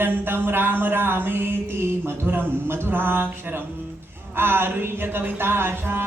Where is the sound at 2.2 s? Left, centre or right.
Right.